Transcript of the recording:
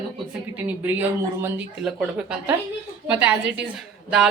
ಕುದ್ಸಕ್ಕಿಟ್ಟಿನಿ ಇಬ್ಬರಿಗೆ, ಅವ್ರು ಮೂರು ಮಂದಿಗೆ ತಿಲ್ಲಕ್ ಕೊಡ್ಬೇಕಂತ. ಮತ್ತು as it is dal.